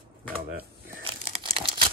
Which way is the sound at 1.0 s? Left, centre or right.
Centre.